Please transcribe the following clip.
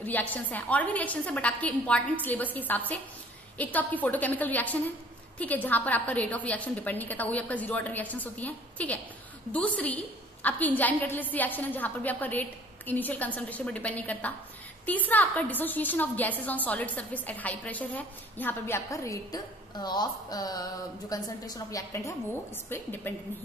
Reactions हैं, और भी रिएक्शंस है, बट आपके इंपॉर्टेंट सिलेबस के हिसाब से एक तो आपकी फोटोकेमिकल रिएक्शन है, ठीक है, जहां पर आपका rate of reaction depend नहीं करता, वही आपका zero order reactions होती है, ठीक है। दूसरी आपकी enzyme catalyst reaction है, जहां पर भी आपका rate initial concentration पर डिपेंड नहीं करता। तीसरा आपका dissociation of gases on solid surface at high pressure है, यहाँ पर भी आपका रेट ऑफ जो concentration of reactant है वो इस पर डिपेंड नहीं।